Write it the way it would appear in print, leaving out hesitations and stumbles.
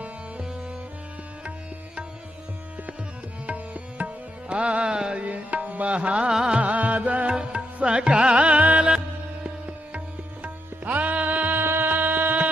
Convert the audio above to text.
आए बहार सकाल।